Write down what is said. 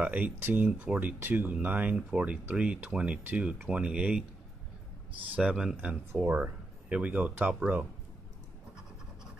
18, 42, 9, 43, 22, 28, 7, and 4. Here we go, top row.